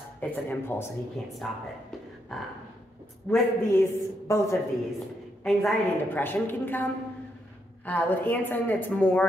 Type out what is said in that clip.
It's an impulse and he can't stop it. With these, both of these, anxiety and depression can come. With Ansen, it's more